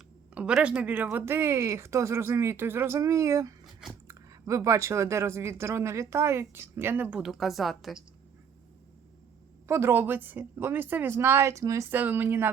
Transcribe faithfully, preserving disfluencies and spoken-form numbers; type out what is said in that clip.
Обережно біля води, хто зрозуміє, той зрозуміє. Ви бачили, де розвіддрони літають. Я не буду казати подробиці, бо місцеві знають, місцеві мені.